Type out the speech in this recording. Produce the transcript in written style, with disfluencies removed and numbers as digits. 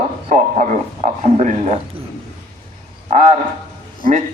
সওয়াব পাইবো। আলহামদুলিল্লাহ। আর।